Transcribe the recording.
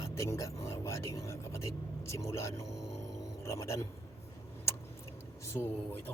Tingga, mga buddy, mga kapatid, simula nung Ramadan. So ito.